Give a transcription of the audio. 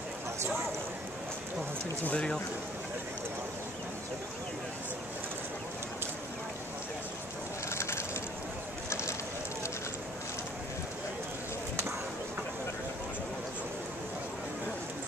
Hold on, I'm taking some video.